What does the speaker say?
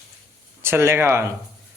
છેલ્લે ખાવાનું.